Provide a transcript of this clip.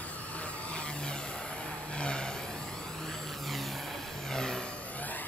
(no speech)